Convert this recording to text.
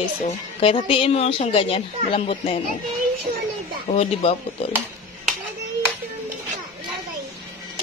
So, kahit hatiin mo lang siyang ganyan, malambot na yan, oh. Oh, di ba, putol?